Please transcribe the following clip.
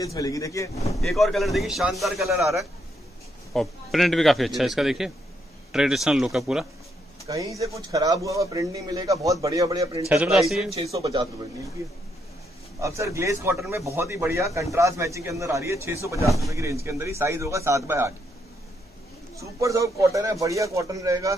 मिलेगी। देखिए एक और कलर देखिए, शानदार कलर आ रहा है और प्रिंट भी काफी अच्छा है इसका। देखिए ट्रेडिशनल लुक है पूरा, कहीं से कुछ खराब हुआ हुआ प्रिंट नहीं मिलेगा, बहुत बढ़िया बढ़िया प्रिंट है। 650 650 रुपए। अब sir glaze cotton में बहुत ही बढ़िया कंट्रास्ट मैचिंग के अंदर आ रही है, 650 रुपए की रेंज के अंदर ही। साइज होगा 7x8, super soft cotton है, बढ़िया कॉटन रहेगा।